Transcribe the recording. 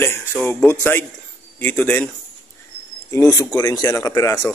So both side, dito din, inusog ko rin siya ng kapiraso.